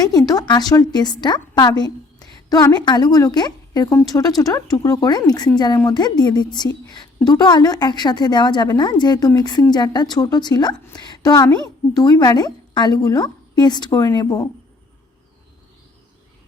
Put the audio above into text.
কিন্তু আসল টেস্টটা পাবে। তো আমি আলুগুলোকে এরকম ছোট ছোট টুকরো করে মিক্সিং জারের মধ্যে দিয়ে দিচ্ছি। দুটো আলু একসাথে দেওয়া যাবে না, যেহেতু মিক্সিং জারটা ছোট ছিল। তো আমি দুইবারে আলুগুলো পেস্ট করে নেব।